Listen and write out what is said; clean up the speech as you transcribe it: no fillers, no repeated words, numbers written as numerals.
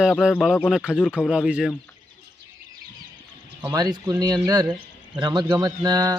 આપણે બાળકોને ખજૂર ખવડાવી છે. અમારી સ્કૂલની અંદર રમતગમતના.